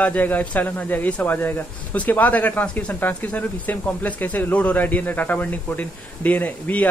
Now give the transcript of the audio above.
आ जाएगा, एप्सिलॉन आ जाएगा, ये सब आ जाएगा। उसके बाद अगर ट्रांसक्रिप्शन में भी सेम कॉम्प्लेक्स कैसे लोड हो रहा है, DNA TATA binding protein, DNA.